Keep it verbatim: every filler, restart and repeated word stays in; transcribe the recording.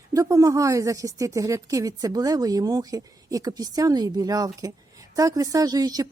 Допомагають захистити грядки від цибулевої мухи і капустяної білявки. Так, висаджуючи.